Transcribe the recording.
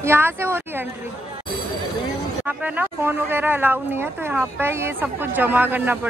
यहाँ से हो रही है एंट्री। यहाँ पे ना फ़ोन वगैरह अलाउ नहीं है, तो यहाँ पे ये सब कुछ जमा करना पड़ता।